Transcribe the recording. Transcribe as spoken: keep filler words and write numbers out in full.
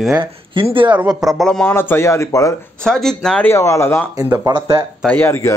ஹிந்தியில் ரொம்ப பிரபலமான தயாரிப்பாளர் சஜித் நாடியாவாலா தான் இந்த படத்தை தயாரிக்கிறார்.